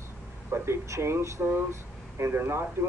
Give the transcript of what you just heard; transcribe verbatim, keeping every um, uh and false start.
But they've changed things, and they're not doing.